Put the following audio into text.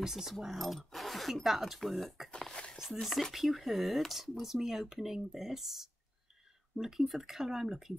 As well. I think that'd work. So the zip you heard was me opening this. I'm looking for the colour I'm looking